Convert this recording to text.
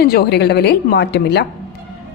ഓഹരികളുടെ വിലയിൽ മാറ്റമില്ല.